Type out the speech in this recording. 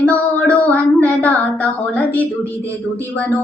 ನೋಡು ಅನ್ನದಾತ ಹೊಲದಿ ದುಡಿದೆ ದುಡಿವನು.